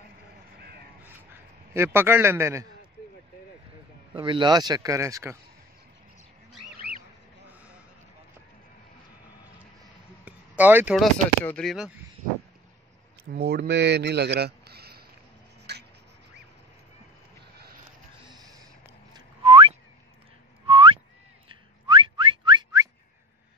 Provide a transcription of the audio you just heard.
ये पकड़ लेंदे ने। अभी लास्ट चक्कर है इसका। आज थोड़ा सा चौधरी ना मूड में नहीं लग रहा।